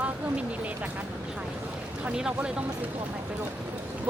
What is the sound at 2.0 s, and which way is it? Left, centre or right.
Speech, centre.